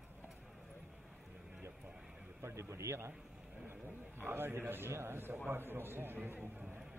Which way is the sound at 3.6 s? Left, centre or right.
Right.